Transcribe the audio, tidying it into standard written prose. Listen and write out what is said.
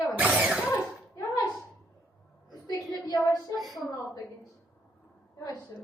Yavaş, yavaş, yavaş. Üsttekine bir yavaş yap, sonra alta geç. Yavaş yavaş.